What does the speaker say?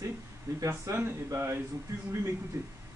Les personnes, eh ben, elles ont plus voulu m'écouter.